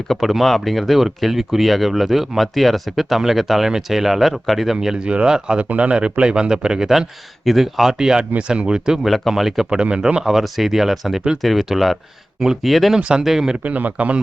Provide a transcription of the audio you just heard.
எடுக்கப்படுமா அப்படிங்கிறது ஒரு கேள்விக்குறியாக உள்ளது. மத்திய அரசுக்கு தமிழக தலைமைச் செயலாளர் கடிதம் எழுதியுள்ளார். அதுக்குண்டான ரிப்ளை வந்த பிறகுதான் இது ஆர்டிஐ அட்மிஷன் குறித்து விளக்கம் அளிக்கப்படும் என்றும் அவர் செய்தியாளர் சந்திப்பில் தெரிவித்துள்ளார். உங்களுக்கு ஏதேனும் சந்தேகம் இருப்பின் நம்ம கமெண்ட்.